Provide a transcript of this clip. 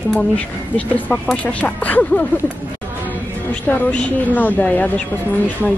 Cum mă mișc. Deci trebuie să fac pași așa. Ăștia roșii n-au de aia, deci pot să mă mișc mai